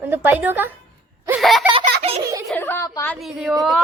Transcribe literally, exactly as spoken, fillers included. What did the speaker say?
તો પાઈ દો કા? પાદી રહ્યો.